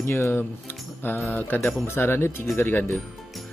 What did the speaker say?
Punya kadar pembesaran dia 3 kali ganda.